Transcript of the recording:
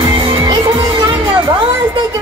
一緒にニャンニャンワンワンしていき。